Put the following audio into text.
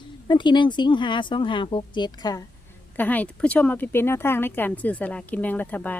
วันที่ 1 สิงหา2567ค่ะ ก็ให้ผู้ชมเอาไปเป็นแนวทางในการซื้อสลากกินแบ่งรัฐบาล